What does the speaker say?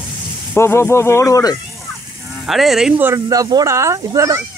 போ போ போ போ, ஓடு ஓடு. அடே ரெயின்போ போடா. இப்பதான்.